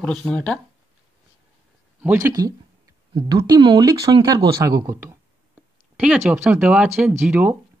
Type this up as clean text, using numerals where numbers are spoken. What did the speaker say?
প্রশ্ন এটা বলছে কি, দুটি মৌলিক সংখ্যার গসাগু কত? ঠিক আছে, অপশান দেওয়া আছে 0।